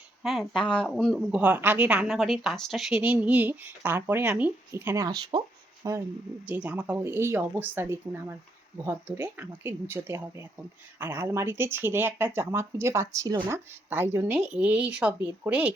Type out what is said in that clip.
হ্যাঁ, তা আগে রান্নাঘরের কাজটা সেরে নিয়ে তারপরে আমি এখানে আসবো। হ্যাঁ, যে জামা কাপড় এই অবস্থা দেখুন আমার ঘর ধরে আমাকে গুছোতে হবে এখন। আর আলমারিতে ছেলে একটা জামা খুঁজে পাচ্ছিল না, তাই জন্যে এই সব বের করে।